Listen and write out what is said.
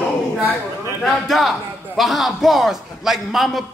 Now die behind bars like Mama.